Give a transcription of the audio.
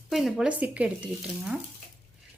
இப்போ இந்த போல் சிக்கு எடுத்து விட்டுருங்க.